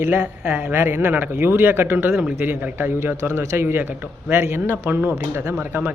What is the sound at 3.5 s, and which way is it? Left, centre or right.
A man's voice, right.